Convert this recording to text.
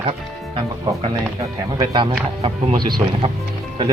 ครับการประกอบกันอะไรก็แถมให้ไปตามนะครับเครื่องมือสวยๆนะครับ